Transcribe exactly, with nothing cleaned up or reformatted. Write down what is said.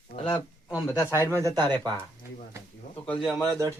એટલે આમ બધા સાઈડમાં જતા રહે પા. એ વાત સાચી હો. તો કલજી, અમારે દસ.